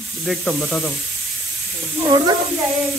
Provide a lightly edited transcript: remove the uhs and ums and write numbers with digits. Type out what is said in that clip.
देखता हूँ, बताता हूँ। और देखो।